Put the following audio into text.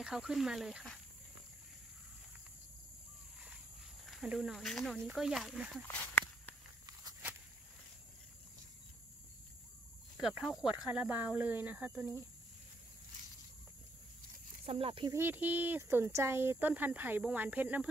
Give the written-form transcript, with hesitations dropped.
เขาขึ้นมาเลยค่ะ มาดูหน่อนี้หน่อนี้ก็ใหญ่นะคะ เกือบเท่าขวดคาราบาวเลยนะคะตัวนี้ สำหรับพี่ๆที่สนใจต้นพันธุ์ไผ่บงหวานเพชรน้ำ